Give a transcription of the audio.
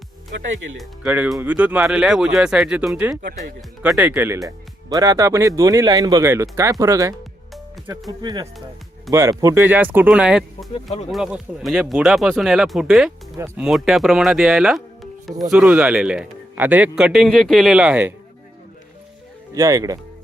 कटाई केली आहे. विद्युत मारलेले आहे, उजव्या साईडची तुमची कटाई केली. कटाई केलेली आहे. बरं, आता आपण हे दोन्ही लाईन बघायलो, काय फरक आहे? त्याच्यात फुटवे जास्त आहे. बरं, फुटवे जास्त कुठून आहेत? फुटवे खालून, बुडापासून आहे. म्हणजे बुडापासून याला फुटवे जास्त. मोठ्या प्रमाणात यायला सुरुवात. सुरू झालेले आहे. आता हे कटिंग जे केलेलं आहे, या इकडं.